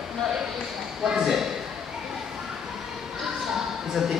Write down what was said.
No, it isn't. What is it? It's a. It's a